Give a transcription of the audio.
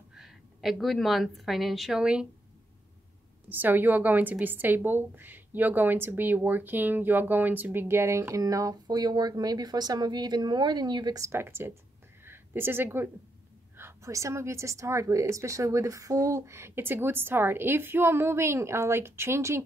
a good month financially. So you are going to be stable. You're going to be working. You are going to be getting enough for your work. Maybe for some of you even more than you've expected. This is a good, for some of you it's a start, especially with the Fool, it's a good start. If you are moving, like changing